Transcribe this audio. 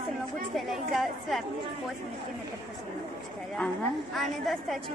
Posebnog učitelja i za sve posebne predmete posebnog učitelja. A nedostaje.